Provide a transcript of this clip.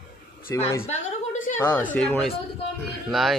ସେ 19। ବାବାଙ୍କର କୋଉଠି? ହଁ, ସେ 19। ବହୁତ କମ ଇଏରୁ। ନାଇଁ।